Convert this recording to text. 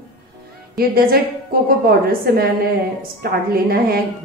ये desert cocoa powder से मैंने स्टार्ट लेना है।